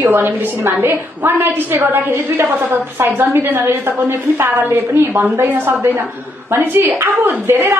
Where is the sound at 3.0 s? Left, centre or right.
Right.